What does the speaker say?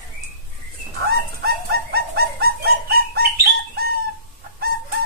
(no speech)